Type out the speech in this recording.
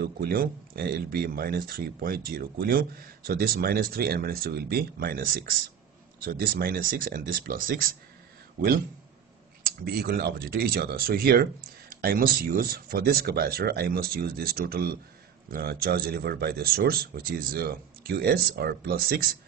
Coulomb, and it will be minus 3.0 coulomb. So this minus 3 and minus 3 will be minus 6. So this minus 6 and this plus 6 will be equal and opposite to each other. So here I must use, for this capacitor, I must use this total charge delivered by the source, which is QS or plus 6.